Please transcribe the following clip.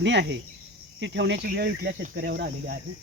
आहे ती ठेवण्याची वेळ इथल्या शेतकऱ्यावर आलेली आहे.